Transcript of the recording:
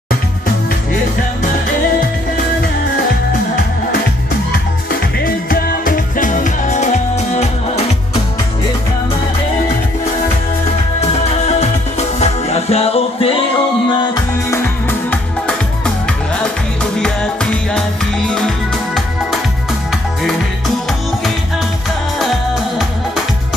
E tama e nana, e taʻu tama, e tama e nana. Ia ka o te o mati, ati o ati ati. E he tuʻu ke ata.